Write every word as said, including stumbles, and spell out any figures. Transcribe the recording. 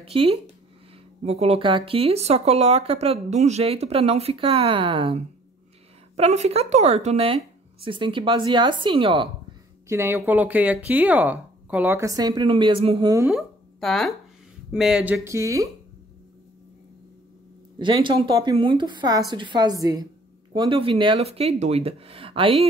Aqui, vou colocar aqui, só coloca pra, de um jeito pra não ficar... Pra não ficar torto, né? Vocês têm que basear assim, ó. Que nem eu coloquei aqui, ó. Coloca sempre no mesmo rumo, tá? Mede aqui. Gente, é um top muito fácil de fazer. Quando eu vi nela, eu fiquei doida. Aí,